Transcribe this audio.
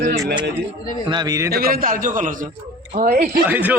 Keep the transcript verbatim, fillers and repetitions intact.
ના, વીરેન તો તાર જો કલર છે. હોય. જો.